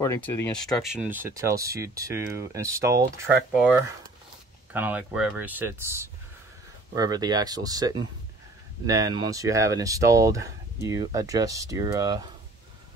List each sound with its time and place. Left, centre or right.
0.0 s speech: centre
3.0 s speech: right
4.7 s speech: centre